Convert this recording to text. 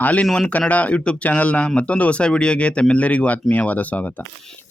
All in one Kannada YouTube ಚಾನಲ್ನ ಮತ್ತೊಂದು ಹೊಸ ವಿಡಿಯೋಗೆ ತಮ್ಮೆಲ್ಲರಿಗೂ ಆತ್ಮೀಯವಾದ ಸ್ವಾಗತ.